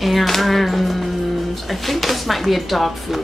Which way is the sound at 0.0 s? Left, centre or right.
Centre.